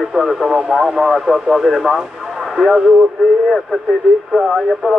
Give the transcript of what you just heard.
Comme moi, à toi, trois éléments. Il y a aussi, FTDX, il n'y a pas.